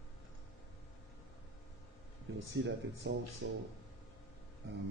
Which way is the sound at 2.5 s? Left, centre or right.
Right.